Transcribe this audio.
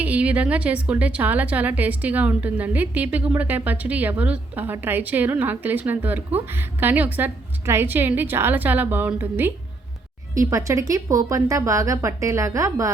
ఈ విధంగా చేసుకుంటే చాలా చాలా టేస్టీగా ఉంటుందండి. తీపి గుమ్మడికాయ పచ్చడి ఎవరు ట్రై చేయరు నాకు తెలిసినంత వరకు, కానీ ఒకసారి ట్రై చేయండి, చాలా చాలా బాగుంటుంది. ఈ పచ్చడికి పోపంతా బాగా పట్టేలాగా.